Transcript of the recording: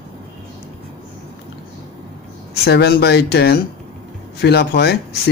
7/10 fill up হয়।